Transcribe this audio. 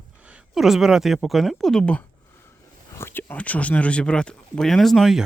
Ну, розбирати я поки не буду, бо. Хоча, а чого ж не розібрати? Бо я не знаю як.